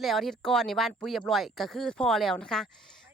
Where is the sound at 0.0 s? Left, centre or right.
Centre.